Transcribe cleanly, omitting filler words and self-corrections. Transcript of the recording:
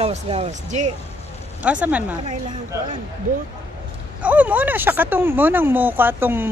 Gawas-gawas, G. Asa man ma? Kana ilahang kuan. Boat. Oh, mo na siya katong mo nang mo katong.